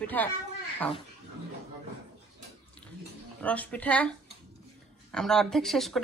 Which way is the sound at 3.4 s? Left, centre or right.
Centre.